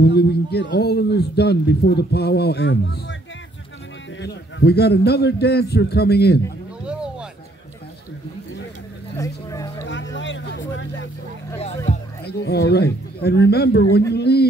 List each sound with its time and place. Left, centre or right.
0.0 s a man's voice: left
4.2 s a man's voice: left
6.8 s a sound: centre
9.1 s a sound: centre
10.1 s vehicle: left
12.3 s a man's voice: left